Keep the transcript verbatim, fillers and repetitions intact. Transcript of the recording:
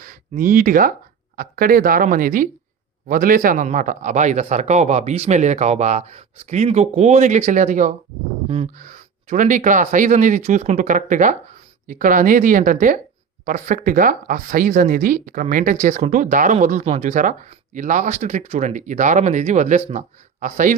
నీట్గా అక్కడే దారం అనేది వదిలేసాను అనమాట. అబా ఇది సరకావు బా, బీచ్ మే లేకావు బా, స్క్రీన్కు కోనికి లెక్క లేదయ్యో. చూడండి, ఇక్కడ ఆ సైజ్ అనేది చూసుకుంటూ కరెక్ట్గా ఇక్కడ అనేది ఏంటంటే పర్ఫెక్ట్గా ఆ సైజ్ అనేది ఇక్కడ మెయింటైన్ చేసుకుంటూ దారం వదులుతున్నాను. చూసారా, ఈ లాస్ట్ ట్రిక్ చూడండి, ఈ దారం అనేది వదిలేస్తున్నా, ఆ సైజ్.